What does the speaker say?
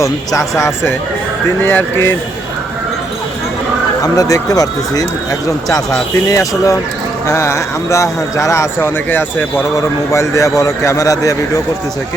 চাচা আছে, তিনি আর কি আমরা দেখতে পারতেছি একজন চাচা, তিনি আসলে আমরা যারা আছে অনেকেই আছে বড় বড় মোবাইল দিয়ে বড় ক্যামেরা দিয়ে ভিডিও করতেছে।